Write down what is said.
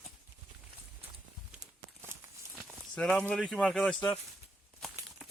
Selamünaleyküm arkadaşlar.